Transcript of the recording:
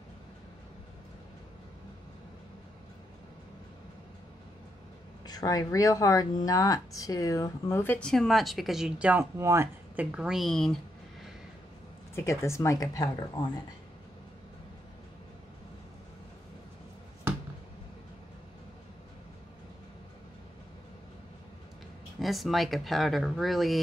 Try real hard not to move it too much because you don't want the green to get this mica powder on it. This mica powder really